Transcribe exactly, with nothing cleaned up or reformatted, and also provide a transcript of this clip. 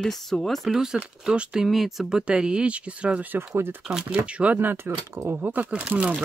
Пылесос. Плюс это то, что имеются батареечки, сразу все входит в комплект. Еще одна отвертка. Ого, как их много.